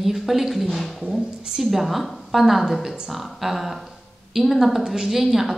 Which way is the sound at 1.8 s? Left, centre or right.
Centre.